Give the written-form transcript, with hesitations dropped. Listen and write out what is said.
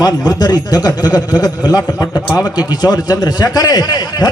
મૃદરી દગત દગત દગત બલાટ પટ પાવકે કિશોર ચંદ્રશેખરે.